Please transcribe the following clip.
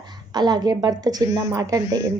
అలాగే భర్త చిన్న మాట అంటే.